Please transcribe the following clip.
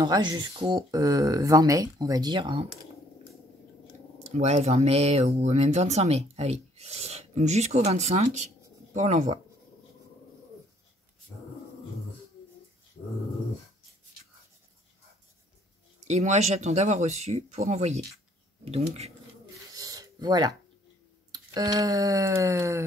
Aura jusqu'au 20 mai, on va dire. Hein. Ouais, 20 mai ou même 25 mai. Allez. Donc jusqu'au 25 pour l'envoi. Et moi, j'attends d'avoir reçu pour envoyer. Donc, voilà.